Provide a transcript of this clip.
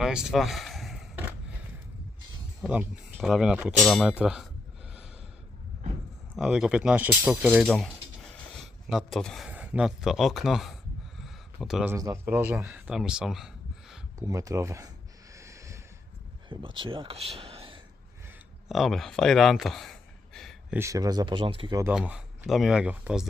Państwa. No tam prawie na 1,5 metra. A tylko 15 sztuk, które idą nad to okno. Bo to razem z nadprożem. Tam już są półmetrowe. Chyba czy jakoś. Dobra, fajranto. Idźcie brać za porządki koło domu. Do miłego. Pozdro.